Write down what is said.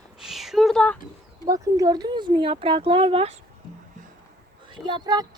Şurada bakın, gördünüz mü, yapraklar var. Yaprak.